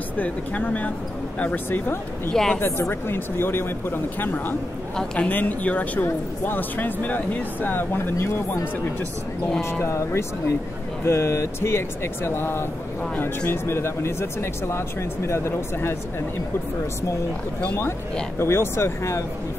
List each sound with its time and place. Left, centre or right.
0.2 s speech: left
2.3 s a man's voice: centre
2.9 s speech: left
4.9 s a man's voice: centre; by 8.4 s left
9.8 s speech: left
18.4 s speech: left